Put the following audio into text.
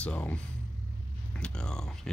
So.